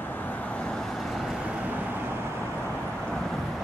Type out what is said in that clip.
(no speech)